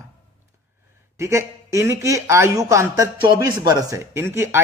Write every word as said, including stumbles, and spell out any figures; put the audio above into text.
ठीक है, इनकी आयु का अंतर चौबीस बरस है, इनकी।